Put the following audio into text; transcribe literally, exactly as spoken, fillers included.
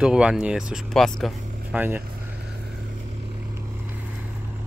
Tu ładnie jest już płasko, fajnie.